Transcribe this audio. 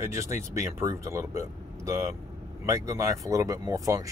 It just needs to be improved a little bit. Make the knife a little bit more functional.